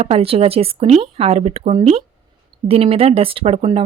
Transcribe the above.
పలుచగా చేసుకుని ఆరబెట్టుకోండి. దీని మీద డస్ట్ పడకుండా.